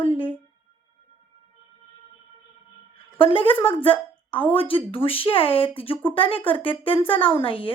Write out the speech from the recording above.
बोलले. पण लगेच मग अहो, जी दोषी आहेत, जी कुटाने करते त्यांचं नाव नाहीये.